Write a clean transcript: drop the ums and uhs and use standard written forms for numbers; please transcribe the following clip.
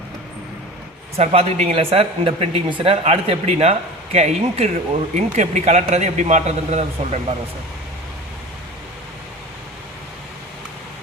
Sir பார்த்துக்கிட்டீங்களா sir இந்த printing மிஷினை? அடுத்து எப்படின்னா இங்கு எப்படி கலட்டுறது, எப்படி மாட்டுறதுன்றதை சொல்கிறேன் பாருங்கள் சார்.